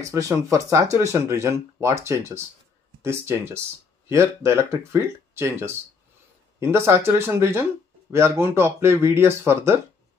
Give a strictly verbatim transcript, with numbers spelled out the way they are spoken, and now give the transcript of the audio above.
Expression for saturation region, what changes? This changes. Here the electric field changes. In the saturation region, we are going to apply V D S further.